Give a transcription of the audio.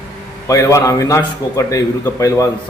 पैलवान अविनाश कोकाटे विरुद्ध पैलवान.